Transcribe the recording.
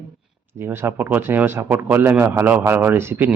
যেভাবে সাপোর্ট করছেন, এভাবে সাপোর্ট করলে আমি ভালো ভালো ভালো রেসিপি।